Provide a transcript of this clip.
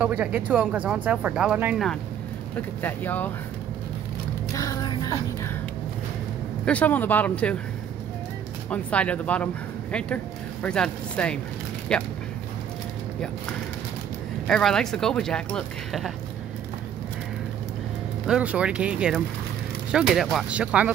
Jack, get two of them because they're on sale for $1.99. Look at that, y'all. $1.99. There's some on the bottom too. On the side of the bottom. Ain't there? Or is that the same? Yep. Yep. Everybody likes the Colby Jack. Look. Little shorty can't get them. She'll get it. Watch. She'll climb up.